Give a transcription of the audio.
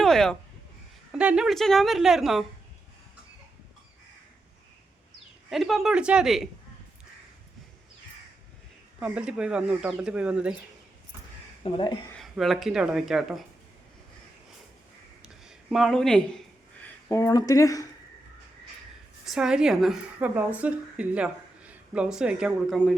പോയോ? അത് എന്നെ വിളിച്ചാൽ ഞാൻ വരില്ലായിരുന്നോ? ഇനി പമ്പ വിളിച്ചാൽ മതി. അമ്പലത്തിൽ പോയി വന്നു കേട്ടോ. അമ്പലത്തിൽ പോയി വന്നതേ നമ്മുടെ വിളക്കിന്റെ അവിടെ വെക്കാം കേട്ടോ. മാളൂനെ ഓണത്തിന് സാരിയാണ്. അപ്പോൾ ബ്ലൗസ് ഇല്ല, ബ്ലൗസ് തയ്ക്കാൻ കൊടുക്കാൻ വേണ്ടി.